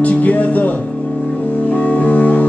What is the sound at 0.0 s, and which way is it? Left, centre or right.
Music, left.